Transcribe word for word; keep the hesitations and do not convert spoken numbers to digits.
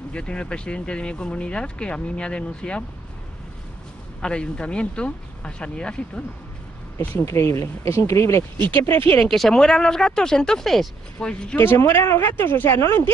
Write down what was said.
Yo tengo el presidente de mi comunidad que a mí me ha denunciado al ayuntamiento, a sanidad y todo. Es increíble, es increíble. ¿Y qué prefieren? ¿Que se mueran los gatos entonces? Pues yo... ¿Que se mueran los gatos? O sea, no lo entiendo.